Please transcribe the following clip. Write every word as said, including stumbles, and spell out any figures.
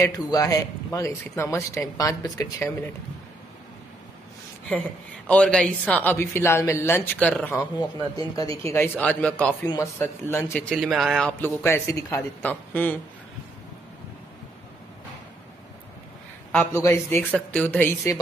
हुआ है। वाह गाइस कितना मस्त टाइम, पाँच बजकर छह मिनट। और गाइस हाँ अभी फिलहाल मैं लंच कर रहा हूँ अपना दिन का। देखिए गाइस आज मैं काफी मस्त लंच है। चलिए मैं आया आप लोगों को ऐसे दिखा देता हूँ। आप लोग गाइस देख सकते हो दही से।